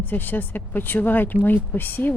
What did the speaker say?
Це зараз як почувають мої посіви.